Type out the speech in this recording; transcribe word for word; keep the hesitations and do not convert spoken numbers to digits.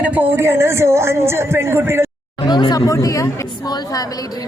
പോവുകയാണ്. സോ അഞ്ച് പെൺകുട്ടികൾ. സപ്പോർട്ട് ചെയ്യുക. Small family dream.